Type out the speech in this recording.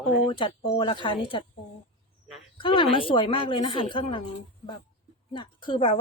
โปรจัดโปรราคานี้จัดโปร นะ ข้างหลังมันสวยมากเลยนะหันข้างหลังแบบน่ะคือแบบ